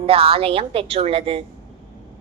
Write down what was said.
இந்த ஆலயம் பெற்றுள்ளது.